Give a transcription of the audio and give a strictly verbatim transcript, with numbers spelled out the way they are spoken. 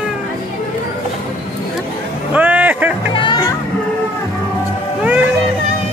ओए।